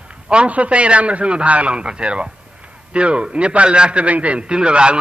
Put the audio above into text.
अंश चाहिँ राम्रोसँग भाग लाउनुपर्छ। हेर, त्यो नेपाल राष्ट्र ब्याङ्क चाहिँ तिम्रो भागमा।